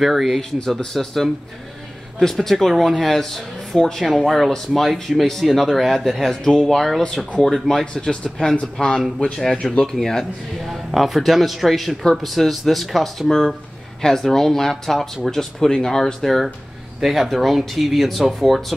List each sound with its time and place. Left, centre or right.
0.0 s speech: centre
0.9 s speech: centre
2.4 s speech: centre
10.6 s speech: centre
14.0 s speech: centre
16.2 s speech: centre